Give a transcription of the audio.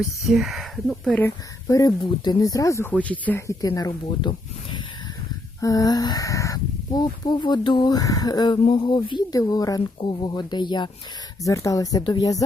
Ну, перебути. Не зразу хочеться йти на роботу. По поводу мого відео ранкового, де я зверталася до в'язання.